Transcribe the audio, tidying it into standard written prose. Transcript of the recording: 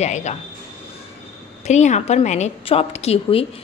जाएगा। फिर यहाँ पर मैंने चॉप्ड की हुई